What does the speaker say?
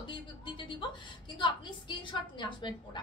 দিতে দিব, কিন্তু আপনি স্ক্রিনশট নিয়ে আসবেন প্রোডাক্ট।